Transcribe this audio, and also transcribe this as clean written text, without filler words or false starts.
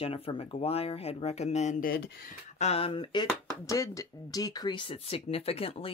Jennifer McGuire had recommended. It did decrease it significantly.